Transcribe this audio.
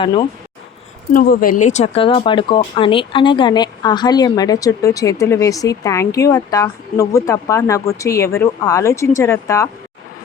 నువ్వు వెళ్ళి చక్కగా పడుకో అని అనగానే అహల్య మెడ చుట్టూ చేతులు వేసి, thank you అత్త, నువ్వు తప్ప నా గురించి ఎవరు ఆలోచించరత్తా.